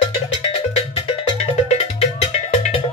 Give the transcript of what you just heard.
(no speech)